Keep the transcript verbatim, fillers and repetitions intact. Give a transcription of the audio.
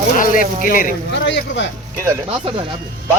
माल लय क्लिअर आहे. करा एक रुपया. किती झाले? बासष्ट झाले आपले.